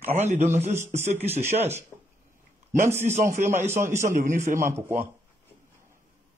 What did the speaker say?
Avant de dénoncer ceux qui se cherchent. Même s'ils sont Freeman, ils sont devenus Freeman, pourquoi?